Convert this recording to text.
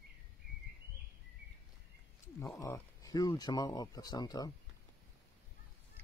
Not a huge amount of placenta.